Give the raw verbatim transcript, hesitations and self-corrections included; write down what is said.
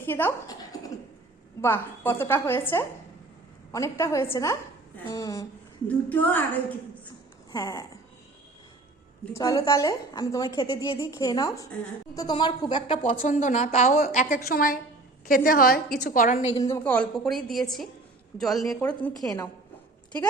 দেখিয়ে দাও। বাহ, কতটা হয়েছে, অনেকটা হয়েছে না? হুম, দুটো আড়াই কেজি। হ্যাঁ, চলো তাহলে আমি তোমায় খেতে দিয়ে দিই, খেয়ে নাও। তো তোমার খুব একটা পছন্দ না, তাও এক এক সময় খেতে হয়, কিছু করার নেই, কিন্তু তোমাকে অল্প করেই দিয়েছি, জল নিয়ে করে তুমি খেয়ে নাও, ঠিক আছে?